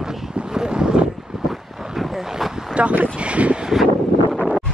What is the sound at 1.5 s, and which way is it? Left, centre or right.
Vehicle, centre.